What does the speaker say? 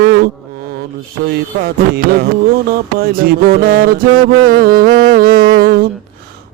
সই পাছিলাম তবুও না পাইলাম জীবন আর যৌবন।